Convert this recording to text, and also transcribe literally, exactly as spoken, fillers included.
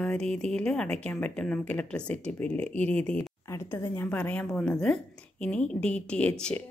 രീതിയിൽ അടയ്ക്കാൻ പറ്റും നമുക്ക് ഇലക്ട്രിസിറ്റി ബില്ല് ഈ രീതിയിൽ. അടുത്തത് ഞാൻ പറയാൻ പോകുന്നത് ഇനി D T H.